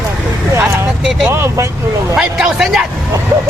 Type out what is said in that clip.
Anak ng titing. Oo, bait mo naman. 5,000 yan!